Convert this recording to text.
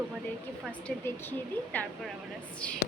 তোমাদেরকে ফার্স্টে দেখিয়ে দিই, তারপর আবার আসছি।